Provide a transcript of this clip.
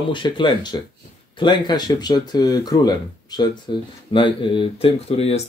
Się klęczy. Klęka się przed królem, przed tym, który jest.